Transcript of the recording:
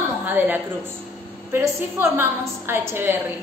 A De la Cruz, pero sí formamos a Etcheverry.